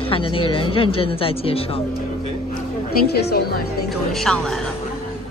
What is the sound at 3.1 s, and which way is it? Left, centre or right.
Speech, left.